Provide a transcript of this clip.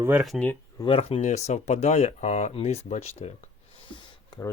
Верхнє совпадає, а низ, бачите як.